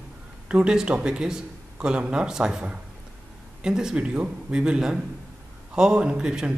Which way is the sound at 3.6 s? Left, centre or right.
Centre.